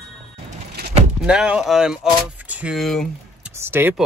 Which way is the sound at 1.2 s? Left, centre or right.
Centre.